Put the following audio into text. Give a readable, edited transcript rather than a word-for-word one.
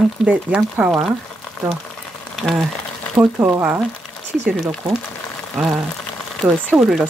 양파와 또 버터와 치즈를 넣고 또 새우를 넣.